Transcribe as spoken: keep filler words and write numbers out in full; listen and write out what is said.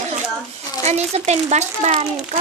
อันนี้จะเป็น blush balm ก็